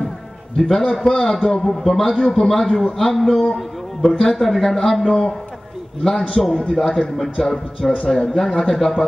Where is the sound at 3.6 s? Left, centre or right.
Centre.